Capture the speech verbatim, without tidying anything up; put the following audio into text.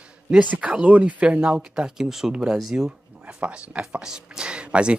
Nesse calor infernal que tá aqui no sul do Brasil, não é fácil, não é fácil. Mas enfim.